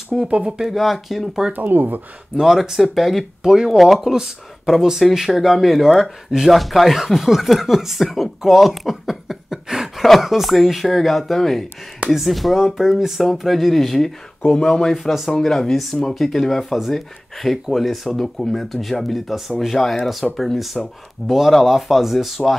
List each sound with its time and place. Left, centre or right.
0.3 s speech: right
0.6 s speech: centre
1.5 s speech: right
2.3 s speech: centre
5.1 s speech: centre
14.5 s speech: centre
15.0 s speech: centre